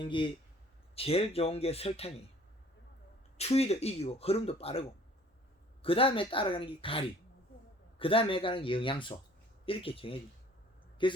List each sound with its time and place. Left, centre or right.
0.0 s speech: left
3.3 s speech: left